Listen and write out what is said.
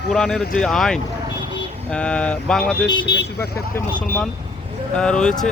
কোরআনের যে আইন, বাংলাদেশ বেশিরভাগ ক্ষেত্রে মুসলমান রয়েছে।